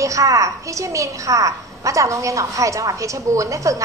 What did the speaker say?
ค่ะ พี่ชื่อมินค่ะ มาจากโรงเรียนหนองไผ่จังหวัดเพชรบูรณ์ได้ฝึกงาน